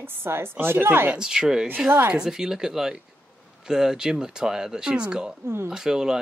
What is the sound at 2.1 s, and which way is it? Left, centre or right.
Speech, centre.